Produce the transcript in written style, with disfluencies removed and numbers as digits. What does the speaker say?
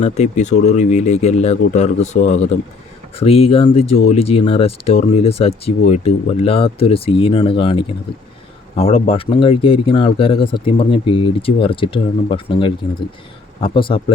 ഇന്നത്തെ എപ്പിസോഡ് റിവ്യൂയിലേക്ക് എല്ലാ കൂട്ടുകാർക്കും സ്വാഗതം. ശ്രീകാന്ത് ജോലി ചെയ്യുന്ന റെസ്റ്റോറൻറ്റിൽ സച്ചി പോയിട്ട് വല്ലാത്തൊരു സീനാണ് കാണിക്കണത്. അവിടെ ഭക്ഷണം കഴിക്കാതിരിക്കുന്ന ആൾക്കാരൊക്കെ സത്യം പറഞ്ഞാൽ പേടിച്ച് വിറച്ചിട്ടാണ് ഭക്ഷണം കഴിക്കണത്. അപ്പോൾ സപ്ലൈ.